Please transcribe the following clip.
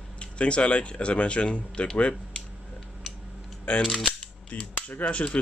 Things I like, as I mentioned, the grip, and the trigger actually feels